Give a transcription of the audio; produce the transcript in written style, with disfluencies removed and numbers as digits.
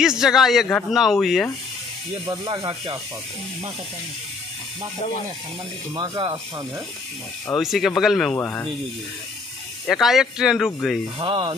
किस जगह ये घटना हुई है? ये बदला घाट के आसपास है। माँ का स्थान है। और इसी के बगल में हुआ है। जी जी जी। एकाएक ट्रेन रुक गई। हाँ।